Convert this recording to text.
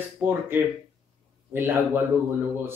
Es porque el agua luego luego.